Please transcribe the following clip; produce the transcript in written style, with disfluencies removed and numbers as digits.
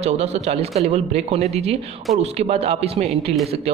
1440 का level break होने दीजिए और उसके बाद आप इसमें एंट्री ले सकते हो।